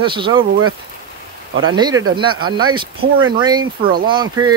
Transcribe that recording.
This is over with, but I needed a nice pouring rain for a long period.